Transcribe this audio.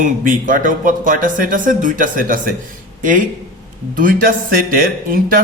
B. কয়টা set আছে? দুইটা সেট আছে। এই দুইটা সেটের।